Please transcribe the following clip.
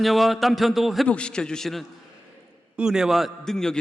자녀와 남편도 회복시켜 주시는 은혜와 능력이.